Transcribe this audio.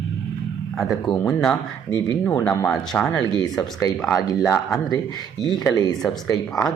ಅದಕ್ಕೂ ಮುನ್ನ ನೀವಿನ್ನೂ ನಮ್ಮ ಚಾನಲ್ಗೆ ಸಬ್ಸ್ಕ್ರೈಬ್ ಆಗಿಲ್ಲ ಅಂದರೆ ಈಗಲೇ ಸಬ್ಸ್ಕ್ರೈಬ್ ಆಗಿ.